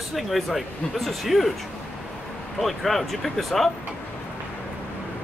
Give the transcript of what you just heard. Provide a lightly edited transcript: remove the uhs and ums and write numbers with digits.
This thing is like, this is huge. Holy crap, did you pick this up?